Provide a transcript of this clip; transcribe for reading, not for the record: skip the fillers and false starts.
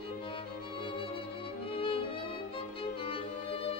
(no speech)